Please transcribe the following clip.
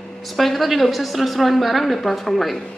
Supaya kita juga bisa seru-seruan bareng di platform lain.